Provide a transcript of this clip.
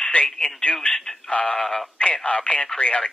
Induced pancreatic.